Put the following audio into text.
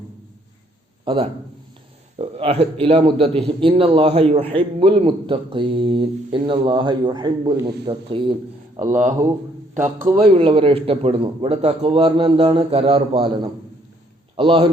അതാണ് ഇലാ മുദ്ദത്തിഹിം. ഇന്നല്ലാഹ യുഹിബ്ബുൽ മുത്തഖീൻ, ഇന്നല്ലാഹ യുഹിബ്ബുൽ മുത്തഖീൻ. അള്ളാഹു തഖ്വയുള്ളവരെ ഇഷ്ടപ്പെടുന്നു. ഇവിടെ തഖ്വ പറഞ്ഞാൽ എന്താണ്? കരാർ പാലനം. അള്ളാഹു.